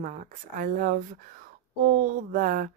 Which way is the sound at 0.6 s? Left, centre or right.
Right.